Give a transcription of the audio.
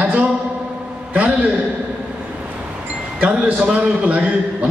आज कार्यालय समारोहको लागि।